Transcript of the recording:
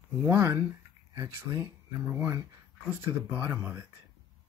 One, actually, number one, goes to the bottom of it.